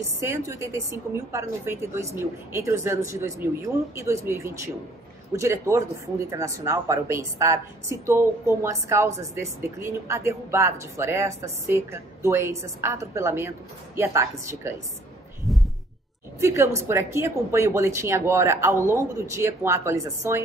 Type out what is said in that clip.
185 mil para 92 mil entre os anos de 2001 e 2021. O diretor do Fundo Internacional para o Bem-Estar citou como as causas desse declínio a derrubada de florestas, seca, doenças, atropelamento e ataques de cães. Ficamos por aqui, acompanhe o boletim agora ao longo do dia com atualizações.